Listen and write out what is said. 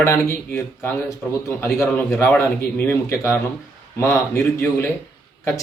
ఈ కాంగ్రెస్ ప్రభుత్వం అధికారంలోకి రావడానికి మేమే ముఖ్య కారణం. మా నిరుద్యోగులే.